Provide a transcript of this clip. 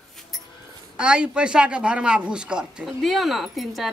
आ ई पैसा के भरमा भूस करतै। दियौ ने 3-4।